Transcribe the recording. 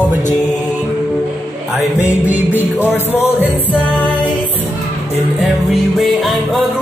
Aubergine. I may be big or small in size. In every way I'm a